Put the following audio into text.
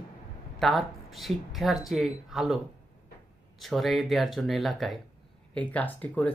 তার শিক্ষার যে আলো ছড়িয়ে দেওয়ার জন্য এলাকায় এই কাজটি করে।